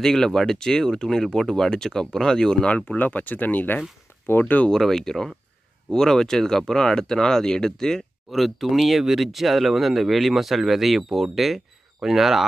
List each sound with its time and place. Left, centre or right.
0.0 s speech: centre
2.6 s speech: left
3.0 s speech: left
4.6 s speech: centre
8.3 s speech: centre